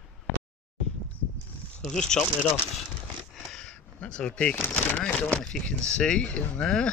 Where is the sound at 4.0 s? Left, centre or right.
Left.